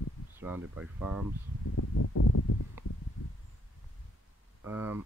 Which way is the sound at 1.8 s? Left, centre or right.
Left.